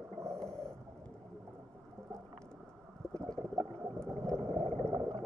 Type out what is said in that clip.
(no speech)